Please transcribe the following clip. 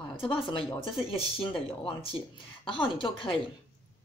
这不知道什么油，这是一个新的油，忘记了。然后你就可以。